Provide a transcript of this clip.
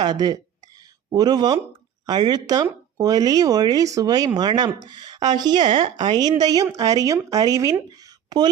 அது உருவம், அழுத்தம், ஒலி, ஒளி, சுவை, மணம் ஆகிய ஐந்தையும் அறியும் அறிவின்.